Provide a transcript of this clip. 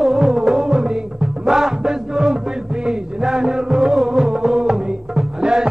محبس قرنفل في جنان الرومي. علاش؟